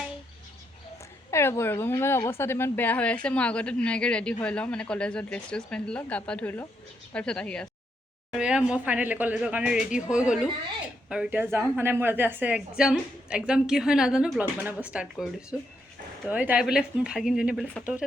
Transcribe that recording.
এই ৰ'ব ৰ'ব, মোৰ মানে অৱস্থাটো ইমান বেয়া হৈ আছে। মই আগতে ধুনীয়াকৈ ৰেডি হৈ লওঁ, মানে কলেজত ড্ৰেছ ট্ৰেছ পিন্ধি লওঁ, গা পা ধুই লওঁ, তাৰপিছত আহি আছোঁ। আৰু এয়া মই ফাইনেলি কলেজৰ কাৰণে ৰেডি হৈ গ'লোঁ আৰু এতিয়া যাওঁ। মানে মোৰ আজি আছে এক্সাম। এক্সাম কি হয় নাজানো, ব্লগ বনাব ষ্টাৰ্ট কৰি দিছোঁ। তো এই তাই বোলে, মোৰ ভাগিনজনী বোলে ফটো উঠে।